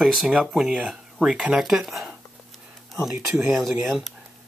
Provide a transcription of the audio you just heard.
Facing up when you reconnect it. I'll need two hands again.